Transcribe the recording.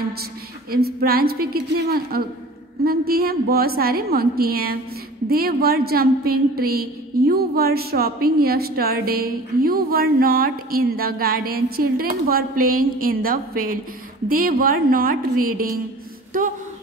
इस ब्रांच पे कितने मंकी हैं? बहुत सारे मंकी हैं। They were jumping tree. You were shopping yesterday. You were not in the garden. Children were playing in the field. They were not reading. तो।